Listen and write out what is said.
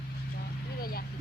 มีแต่อยาก